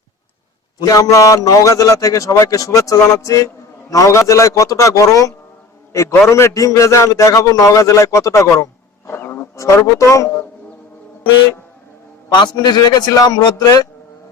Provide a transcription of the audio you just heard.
আমরা নওগাঁ জেলা থেকে সবাইকে শুভেচ্ছা জানাচ্ছি। নওগাঁ জেলায় কতটা গরম, এই গরমে ডিম ভেজে আমি দেখাবো নওগাঁ জেলায় কতটা গরম। সর্বপ্রথম আমি 5 মিনিট রেখেছিলাম রোদ্রে।